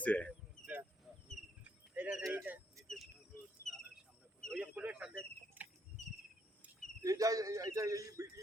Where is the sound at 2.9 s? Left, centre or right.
Centre.